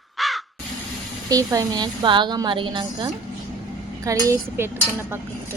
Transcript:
Tea 5 minutes బాగా మరిగినాక కడిగేసి పెట్టుకున్న పక్కకు.